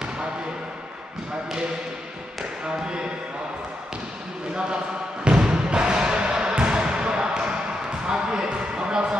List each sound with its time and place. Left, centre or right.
5.2 s music: right
8.1 s basketball bounce: centre